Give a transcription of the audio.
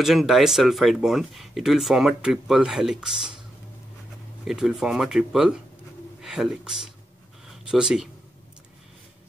Disulfide bond, it will form a triple helix. It will form a triple helix. So see,